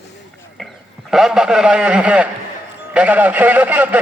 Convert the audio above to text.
লম্বা করে বাড়িয়ে দিচ্ছেন, দেখা যাক সেই লোকের।